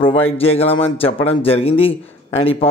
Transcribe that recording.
Provide చేయగలమని చెప్పడం జరిగింది. అండ్ ఈ